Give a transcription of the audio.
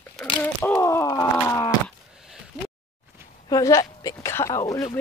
Oh. Right, that bit cut out a little bit.